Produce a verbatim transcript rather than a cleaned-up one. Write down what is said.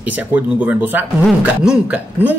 Esse acordo no governo Bolsonaro? Nunca, nunca, nunca.